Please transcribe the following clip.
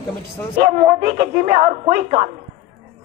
Committee सदस्य। ये मोदी के जिम्मे और कोई काम नहीं।